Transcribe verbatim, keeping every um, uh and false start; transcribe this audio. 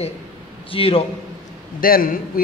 zero. Then we